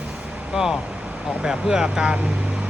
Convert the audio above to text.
ก็ออกแบบเพื่อการ